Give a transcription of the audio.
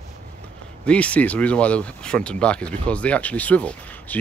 These seats, the reason why they're front and back is because they actually swivel. So